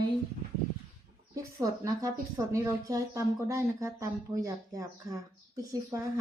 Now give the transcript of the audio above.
พริกสดนะคะพริกสดนี้เราใช้ตำก็ได้นะคะตำพอหยาบๆค่ะพริกชี้ฟ้า